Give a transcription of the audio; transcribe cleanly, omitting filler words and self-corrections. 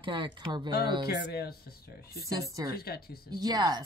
Caravero's. Oh, Caravero's sister. She's got two sisters. Yes.